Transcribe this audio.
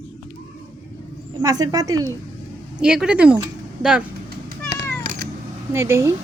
মাছের পাতিল ইয়ে করে দেবো, ধর নে দেখি।